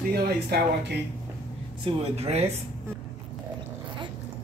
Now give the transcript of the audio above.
See how you start working. See we dress.